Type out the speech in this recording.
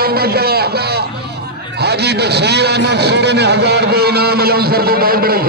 हाजी बशीर अहमद सूरे ने 1000 रुपये इनाम अलाउंसर को बहुत बड़ा।